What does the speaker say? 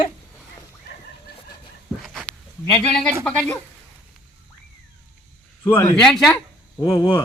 લેજો ને તો પકડજો. શું હાલ્યું? વેન છે. ઓ.